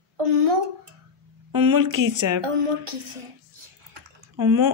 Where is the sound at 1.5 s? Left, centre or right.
Right.